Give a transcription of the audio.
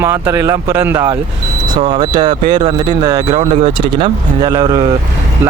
மாத்திரையெல்லாம் பிறந்த ஆள். ஸோ அவற்றை பேர் வந்துட்டு இந்த கிரவுண்டுக்கு வச்சிருக்கணும். இதில் ஒரு.